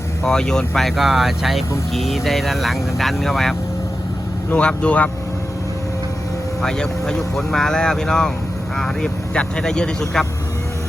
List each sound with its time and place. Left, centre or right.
0.3 s speech: centre
4.5 s speech: centre
6.6 s speech: centre